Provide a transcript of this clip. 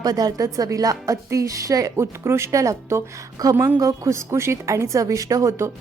पदार्थ चवीला अतिशय उत्कृष्ट लागतो, खमंग, खुसखुशीत आणि चविष्ट होतो.